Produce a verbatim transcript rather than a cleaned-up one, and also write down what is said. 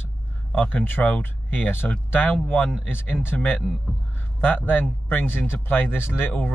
Are controlled here. So down one is intermittent. That then brings into play this little